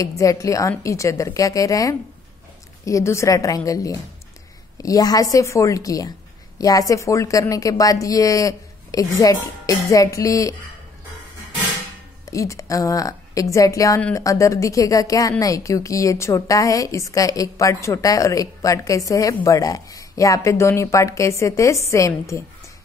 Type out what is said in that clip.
exactly on each other. क्या कह रहे हैं? ये दूसरा ट्रायंगल लिया, यहाँ से फोल्ड किया, यहाँ से फोल्ड करने के बाद ये exactly on other दिखेगा क्या? नहीं, क्योंकि ये छोटा है, इसका एक पार्ट छोटा है और एक पार्ट कैसे है? बड़ा है। यहाँ पे दोनों पार्ट कैसे थे? सेम थे।